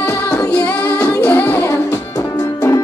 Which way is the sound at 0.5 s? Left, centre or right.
Left.